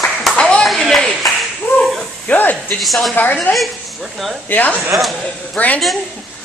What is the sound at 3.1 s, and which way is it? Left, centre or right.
Speech, left.